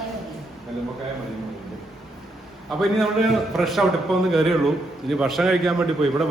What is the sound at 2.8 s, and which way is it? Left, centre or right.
A man's voice, centre.